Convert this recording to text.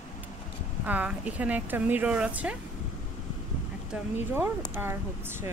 এখানে একটা মিরর আছে, একটা মিরর আর হচ্ছে।